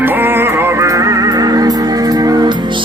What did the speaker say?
Para ver.